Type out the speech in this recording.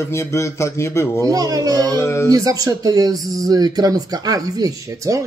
Pewnie by tak nie było. No ale nie zawsze to jest kranówka. A i wieś się, co?